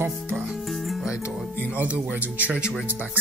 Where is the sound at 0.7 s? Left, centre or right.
Centre.